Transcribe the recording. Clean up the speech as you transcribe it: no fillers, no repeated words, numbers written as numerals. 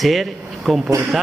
Ser, comportar.